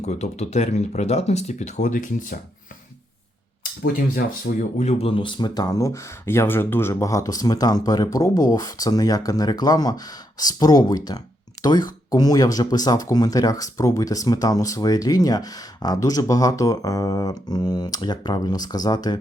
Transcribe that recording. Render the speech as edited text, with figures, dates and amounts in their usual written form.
Тобто термін придатності підходить кінця. Потім взяв свою улюблену сметану. Я вже дуже багато сметан перепробував, це ніяка не реклама. Спробуйте. Той, кому я вже писав в коментарях, спробуйте сметану "Своя лінія", дуже багато, як правильно сказати,